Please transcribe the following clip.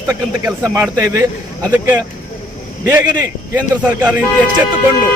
ತಕ್ಕಂಥ ಕೆಲಸ ಮಾಡ್ತಾ ಇದೆ. ಅದಕ್ಕೆ ಬೇಗನೆ ಕೇಂದ್ರ ಸರ್ಕಾರ ಎಚ್ಚೆತ್ತುಕೊಂಡು.